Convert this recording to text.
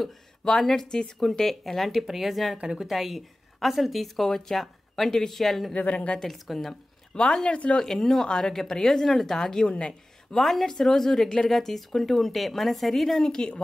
Walnuts తీసుకుంటే ఎలాంటి ప్రయోజనాలు కలుగుతాయి, అసలు తీసుకోవచ్చా వంటి విషయాలను వివరంగా తెలుసుకుందాం. వాల్నట్స్లో ఎన్నో ఆరోగ్య ప్రయోజనాలు దాగి ఉన్నాయి. వాల్నట్స్ రోజు రెగ్యులర్గా తీసుకుంటూ ఉంటే మన శరీరానికి